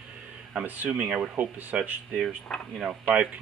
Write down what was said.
I'm assuming, I would hope as such, there's, you know, 5